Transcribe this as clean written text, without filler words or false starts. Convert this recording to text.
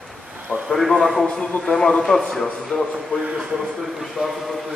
Pak tady bylo nakousnuto téma dotací. Já se teda připojím ke starostovi Kryštáku, protože